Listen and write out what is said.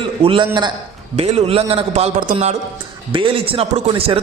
Bail ఉల్లంఘనకు పాల్పడుతున్నాడు. Bail ఇచ్చినప్పుడు కొన్ని షరతులు.